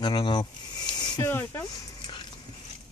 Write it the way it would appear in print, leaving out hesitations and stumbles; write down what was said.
I don't know. You like them?